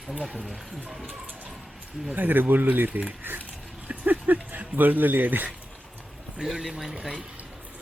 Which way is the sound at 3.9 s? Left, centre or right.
Right.